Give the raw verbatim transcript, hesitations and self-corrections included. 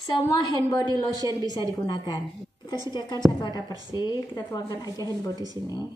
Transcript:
Semua hand body lotion bisa digunakan. Kita sediakan satu wadah bersih, kita tuangkan aja hand body sini.